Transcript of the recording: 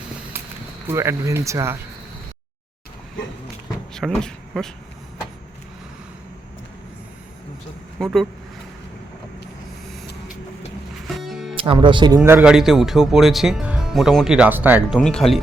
পুরো অ্যাডভেঞ্চার। সামনে বস, ওঠ ওঠ। আমরা সেলিমদার গাড়িতে উঠেও পড়েছি। মোটামুটি রাস্তা একদমই খালি।